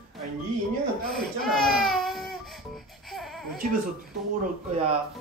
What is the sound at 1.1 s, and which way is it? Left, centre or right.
Baby cry, centre.